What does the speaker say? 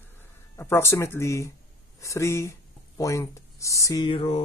Approximately 3.0.